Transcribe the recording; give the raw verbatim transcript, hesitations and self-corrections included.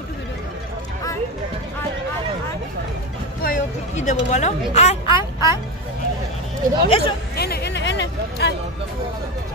আয় আয় আয় আয়, কই ওকে কি দেবো বলো? আয় আয় আয়, এসো, এনে এনে এনে, আয়।